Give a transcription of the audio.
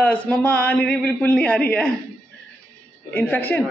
बस मम्मा आ नहीं रही, बिल्कुल नहीं आ रही है। इन्फेक्शन।